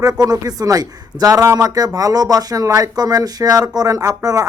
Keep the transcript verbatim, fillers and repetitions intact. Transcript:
কোনো কিছু নাই। যারা আমাকে ভালোবাসেন, like, comment, share করেন, আপনারা।